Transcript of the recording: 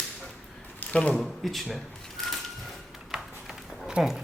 Kanalın içine komple.